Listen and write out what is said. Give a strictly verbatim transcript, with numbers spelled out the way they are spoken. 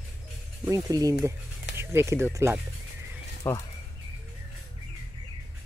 Muito linda. Deixa eu ver aqui do outro lado. Ó.